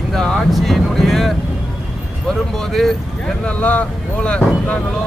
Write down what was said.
இந்த ஆட்சியினுடைய வரும்போது என்னெல்லாம் போல சொன்னாங்களோ.